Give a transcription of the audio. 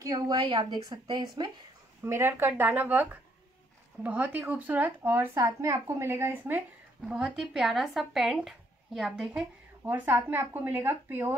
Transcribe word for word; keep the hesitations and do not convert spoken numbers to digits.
किया हुआ है, ये आप देख सकते हैं। इसमें मिरर कट दाना वर्क बहुत ही खूबसूरत, और साथ में आपको मिलेगा इसमें बहुत ही प्यारा सा पैंट, ये आप देखें, और साथ में आपको मिलेगा प्योर।